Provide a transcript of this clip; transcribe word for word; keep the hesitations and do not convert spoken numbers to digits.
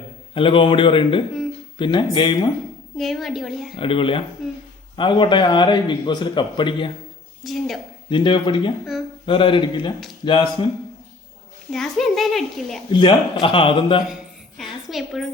നല്ല കോമഡി പറയുന്നുണ്ട്. പിന്നെ ഗെയിം? ഗെയിം അടിപൊളിയാ. അടിപൊളിയാ. ആ പോട്ടെ, ആരാ ഈ ബിഗ് ബോസിൽ കപ്പടിക്കുക? ജിൻഡോ. നിന്റെ കപ്പടിക്കുക? വേറെ ആരും അടിക്കില്ല? ജാസ്മിൻ? ജാസ്മിൻ എന്തായാലും അടിക്കില്ല. ഇല്ല. ആ, അതെന്താ? ജാസ്മിൻ എപ്പോഴും.